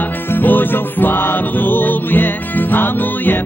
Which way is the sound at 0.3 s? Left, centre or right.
Left.